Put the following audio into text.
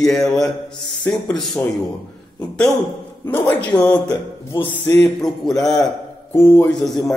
Ela sempre sonhou. Então, não adianta você procurar coisas.